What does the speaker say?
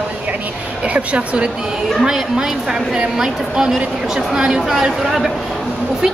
يعني يحب شخص ويرد ما ينفع مثلا ما يتفقون ويرد يحب شخص ثاني وثالث ورابع، وفي.